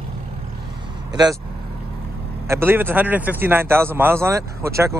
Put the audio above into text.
It has, I believe it's 159,000 miles on it. We'll check